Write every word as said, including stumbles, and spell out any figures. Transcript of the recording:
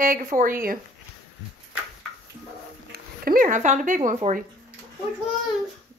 Egg for you. Come here, I found a big one for you. Which one?